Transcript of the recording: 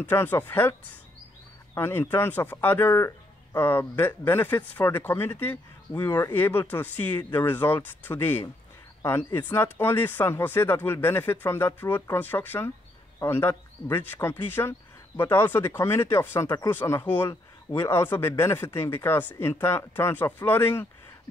In terms of health and in terms of other benefits for the community, we were able to see the results today. And it's not only San Jose that will benefit from that road construction, on that bridge completion, but also the community of Santa Cruz on a whole will also be benefiting, because in terms of flooding,